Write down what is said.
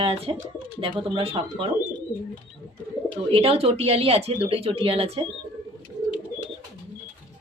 আছে, দেখো তোমরা শখ করো। তো এটাও চটিয়ালি আছে, দুটোই চটিয়াল আছে।